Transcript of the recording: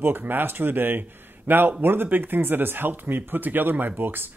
Book Master of the Day. Now, one of the big things that has helped me put together my books